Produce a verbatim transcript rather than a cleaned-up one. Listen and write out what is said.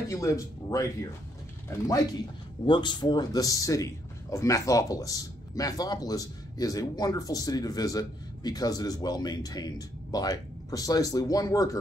Mikey lives right here. And Mikey works for the city of Mathopolis. Mathopolis is a wonderful city to visit because it is well maintained by precisely one worker.